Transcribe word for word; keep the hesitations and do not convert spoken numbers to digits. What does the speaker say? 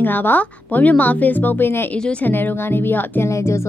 င်္ဂလာပါ။ဘောမြန်မာ Facebook Page နဲ့ YouTube Channel တို့ကနေပြီးတော့ပြန်လည်ကြိုဆို